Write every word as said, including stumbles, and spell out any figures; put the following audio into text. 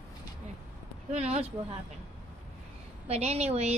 Who knows what happened. But anyways.